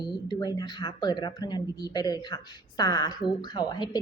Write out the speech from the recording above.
นี้ด้วยนะคะ เปิดรับพลังงานดีๆไปเลยค่ะ สาธุขอให้เป็น